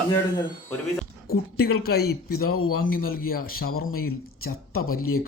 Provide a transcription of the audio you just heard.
കുട്ടികൾക്കായി പിതാവ് വാങ്ങി നൽകിയ ഷവർമയിൽ ചത്ത പല്ലിയെ.